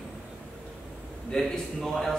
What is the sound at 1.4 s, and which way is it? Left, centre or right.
Speech, centre.